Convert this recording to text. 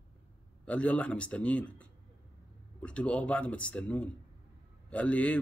قال لي يلا إحنا مستنيينك. قلت له آه بعد ما تستنوني. قال لي إيه؟